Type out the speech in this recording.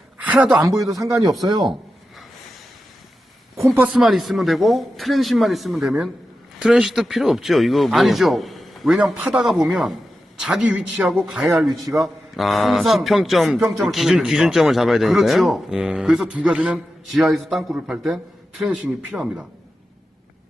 하나도 안 보여도 상관이 없어요. 콤파스만 있으면 되고 trenching만 있으면 되면. Trench도 필요 없죠. 이거 뭐. 아니죠. 왜냐면 파다가 보면 자기 위치하고 가야 할 위치가 항상 수평점, 수평점을 찾아야 되니까. 기준점을 잡아야 되니까요. 그렇죠. 예. 그래서 두 가지는 지하에서 땅굴을 팔 땐 trenching이 필요합니다.